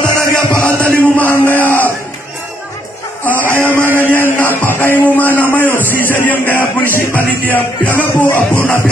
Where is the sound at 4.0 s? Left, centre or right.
Left.